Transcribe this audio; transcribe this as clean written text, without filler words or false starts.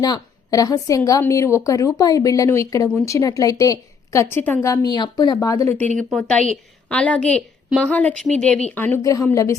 రహస్యంగా మీరు ఒక రూపాయి బిళ్ళను ఇక్కడ ఉంచినట్లయితే ఖచ్చితంగా మీ అప్పుల బాధలు తిరిగిపోతాయి. అలాగే మహాలక్ష్మీదేవి అనుగ్రహం లభిస్తుంది.